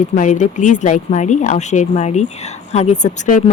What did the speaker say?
ಮಾಡಿದರೆ please like ಮಾಡಿ, ಅವ್ರು ಶೇರ್ ಮಾಡಿ, ಹಾಗೆ ಸಬ್ಸ್ಕ್ರೈಬ್.